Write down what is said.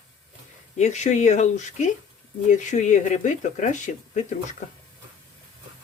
Якщо є галушки, якщо є гриби, то краще петрушка.